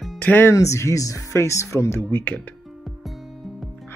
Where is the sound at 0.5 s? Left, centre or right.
Left.